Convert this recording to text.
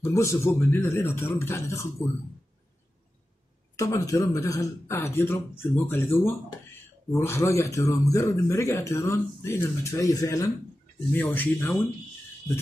بنبص فوق مننا لقينا الطيران بتاعنا دخل كله. طبعا الطيران ما دخل قعد يضرب في المواقع اللي جوه وراح راجع طيران. مجرد ما رجع طيران لقينا المدفعية فعلا ال 120 هاون.